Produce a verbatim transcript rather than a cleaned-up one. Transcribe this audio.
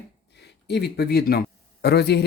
І відповідно розігріваємо.